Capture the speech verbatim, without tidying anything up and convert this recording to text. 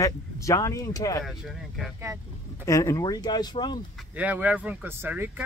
Johnny and Kathy. Yeah, Johnny and Kathy. And, and where are you guys from? Yeah, we are from Costa Rica.